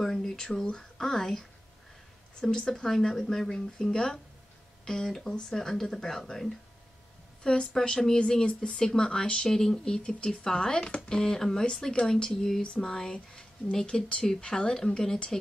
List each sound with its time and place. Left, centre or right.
0.0 s speech: centre
2.5 s speech: centre
7.4 s speech: left